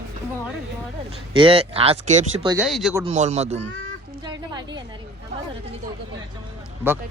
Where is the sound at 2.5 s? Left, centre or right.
Centre.